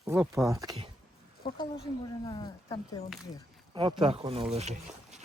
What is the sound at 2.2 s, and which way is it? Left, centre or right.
Speech, centre.